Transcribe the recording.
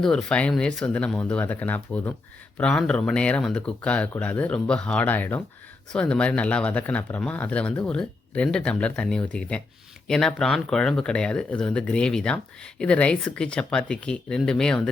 வந்து ஒரு 5 மினிட்ஸ் வந்து நம்ம வந்து வதக்கினா போதும். ப்ரான் ரொம்ப நேரம் வந்து குக் ஆகக்கூடாது, ரொம்ப ஹார்டாகிடும். ஸோ இந்த மாதிரி நல்லா வதக்கின அப்புறமா அதில் வந்து ஒரு 2 டம்ளர் தண்ணி ஊற்றிக்கிட்டேன். ஏன்னா ப்ரான் குழம்பு கிடையாது, இது வந்து கிரேவி தான். இது ரைஸுக்கு சப்பாத்திக்கு ரெண்டுமே வந்து.